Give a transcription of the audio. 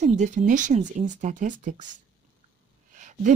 Definitions in statistics. The